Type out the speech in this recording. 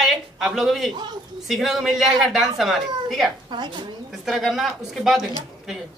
एक आप लोगों को भी सीखने को मिल जाएगा डांस हमारे, ठीक है। इस तरह करना। उसके बाद देखिए।